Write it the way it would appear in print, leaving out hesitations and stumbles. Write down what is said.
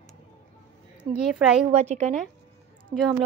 ये फ्राई हुआ चिकन है जो हम लोग।